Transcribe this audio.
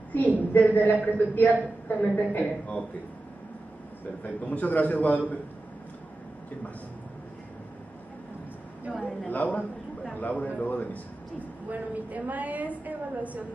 Sí, desde la perspectiva totalmente de género. Ok, perfecto. Muchas gracias, Guadalupe. ¿Quién más? Laura. Bueno, Laura y luego Denise. Sí. Bueno, mi tema es evaluación.